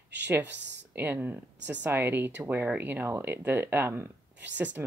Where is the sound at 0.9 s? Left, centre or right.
Right.